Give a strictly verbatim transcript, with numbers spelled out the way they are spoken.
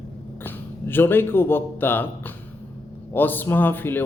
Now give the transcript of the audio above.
জনৈক বক্তা ওয়াজ মাহফিলে।